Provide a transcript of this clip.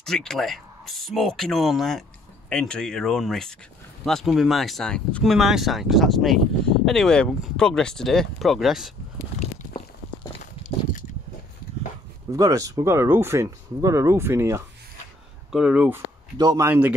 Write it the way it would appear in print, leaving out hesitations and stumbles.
Strictly smoking only. Enter at your own risk. That's going to be my sign. It's going to be my sign, because that's me. Anyway, progress today. Progress. We've got a roof in. We've got a roof in here. Got a roof. Don't mind the